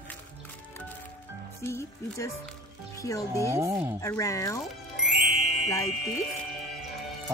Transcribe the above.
See, you just peel this around like this.